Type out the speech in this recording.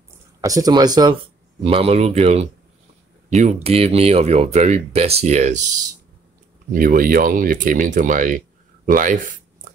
I said to myself, Mamalu girl, you gave me of your very best years. You were young, you came into my life.